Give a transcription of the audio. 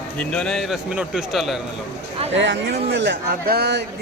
ജിന്റോനെ റസ്മിന് ഒട്ടും ഇഷ്ടമല്ലായിരുന്നല്ലോ. അങ്ങനൊന്നുമില്ല, അതാ.